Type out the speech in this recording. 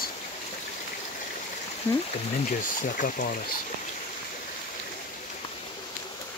The ninjas snuck up on us.